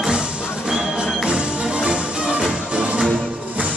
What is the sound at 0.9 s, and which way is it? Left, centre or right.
Music, right.